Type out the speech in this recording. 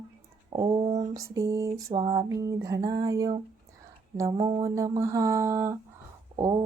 ॐ श्री स्वामी धनाय नमो नमः.